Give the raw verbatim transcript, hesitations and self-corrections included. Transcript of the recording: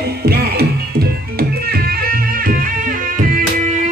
Dol.